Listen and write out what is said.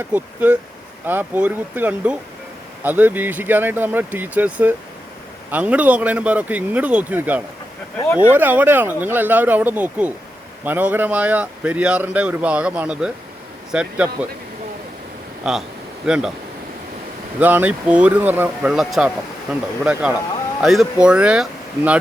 കൊത്ത്, ആ പോരുകുത്ത് കണ്ടു. അത് വീക്ഷിക്കാനായിട്ട് നമ്മുടെ ടീച്ചേഴ്സ് അങ്ങോട്ട് നോക്കണതിനും പേരൊക്കെ ഇങ്ങോട്ട് നോക്കി നിൽക്കുകയാണ്. പോരവിടെയാണ്, നിങ്ങളെല്ലാവരും അവിടെ നോക്കൂ. മനോഹരമായ പെരിയാറിന്റെ ഒരു ഭാഗമാണിത്. സെറ്റപ്പ്. ആ ഇതുണ്ടോ, ഇതാണ് ഈ പോരെന്ന് പറഞ്ഞ വെള്ളച്ചാട്ടം. കണ്ടോ, ഇവിടെ കാണാം. ഇത് പുഴ.